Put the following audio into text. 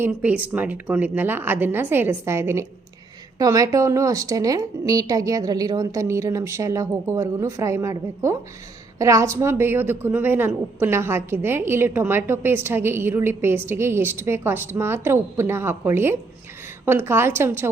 ಏನು ಪೇಸ್ಟ್ ಮಾಡಿಟ್ಕೊಂಡಿದ್ನಲ್ಲ ಅದನ್ನು ಸೇರಿಸ್ತಾ ಇದ್ದೀನಿ. ಟೊಮೆಟೊನು ಅಷ್ಟೇ ನೀಟಾಗಿ ಅದರಲ್ಲಿರುವಂಥ ನೀರಿನ ಅಂಶ ಎಲ್ಲ ಹೋಗೋವರೆಗೂ ಫ್ರೈ ಮಾಡಬೇಕು. ರಾಜ್ಮಾ ಬೇಯೋದಕ್ಕೂ ನಾನು ಉಪ್ಪನ್ನ ಹಾಕಿದ್ದೆ. ಇಲ್ಲಿ ಟೊಮೆಟೊ ಪೇಸ್ಟ್ ಹಾಗೆ ಈರುಳ್ಳಿ ಪೇಸ್ಟಿಗೆ ಎಷ್ಟು ಬೇಕೋ ಅಷ್ಟು ಮಾತ್ರ ಉಪ್ಪನ್ನ ಹಾಕ್ಕೊಳ್ಳಿ. ಒಂದು ಕಾಲು ಚಮಚ.